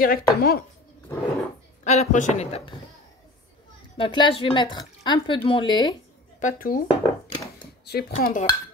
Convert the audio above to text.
Directement à la prochaine étape. Donc là, je vais mettre un peu de mon lait, pas tout. Je vais prendre.